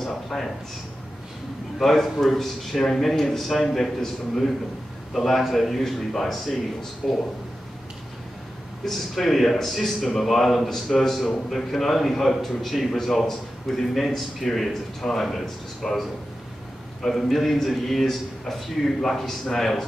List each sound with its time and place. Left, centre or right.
0.0 s a sound: centre
1.8 s a man's voice: centre
8.8 s a man's voice: centre